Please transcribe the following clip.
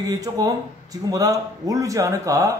조금 지금보다 오르지 않을까.